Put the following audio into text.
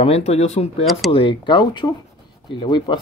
Yo uso un pedazo de caucho y le voy pasando.